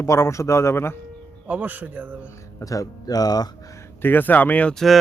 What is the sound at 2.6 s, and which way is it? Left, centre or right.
Speech, left.